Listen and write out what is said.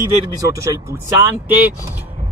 Iscrivervi, sotto c'è il pulsante.